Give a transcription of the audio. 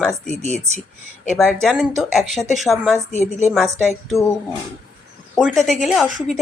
মাছ দিয়ে দিয়েছি। এবার জানেন তো, একসাথে সব মাছ দিয়ে দিলে মাছটা একটু উল্টাতে গেলে অসুবিধা।